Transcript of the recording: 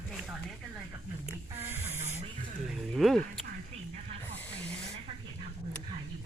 เพลงต่อเนื่องกันเลยกับหนุ่มวิกเตอร์ค่ะน้องไม่เคย สารสินนะคะขอบใจเนื้อและเสถียรทำมือค่ะอยู่